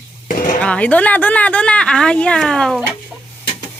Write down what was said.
Ah, doon na, doon na, doon na. Ayaw.